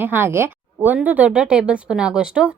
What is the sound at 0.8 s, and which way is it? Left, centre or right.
A woman's voice, right.